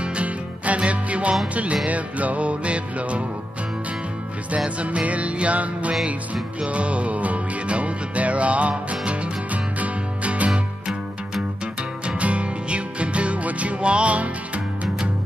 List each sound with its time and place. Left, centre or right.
0.0 s music: right
4.6 s music: right
10.5 s music: centre
12.2 s music: right